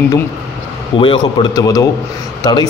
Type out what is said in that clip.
மீண்டும் உபயோகப்படுத்துவதோ தடை.